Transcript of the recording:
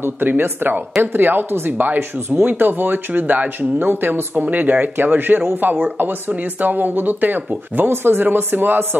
Trimestral. Entre altos e baixos, muita volatilidade, não temos como negar que ela gerou valor ao acionista ao longo do tempo. Vamos fazer uma simulação.